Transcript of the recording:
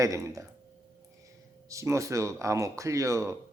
됩니다. CMOS armor clear.